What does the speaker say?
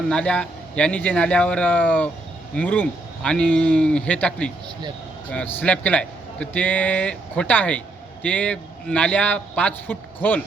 नाल्या यांनी जे नाल्यावर मुरुम आणि हे टाकली, स्लॅब केला आहे, तर ते खोटं आहे. ते नाल्या 5 फूट खोल.